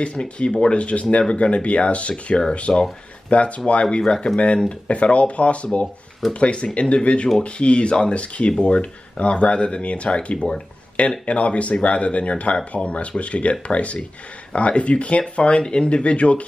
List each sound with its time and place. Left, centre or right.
0.0 s speech: left
2.7 s speech: centre
3.3 s speech: left
4.0 s speech: left